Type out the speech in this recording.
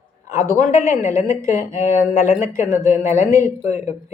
അതുകൊണ്ടല്ലേ നിലനിൽക്കുന്നത്, നിലനിൽപ്പ്.